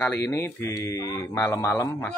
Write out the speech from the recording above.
Kali ini di malam-malam Mas.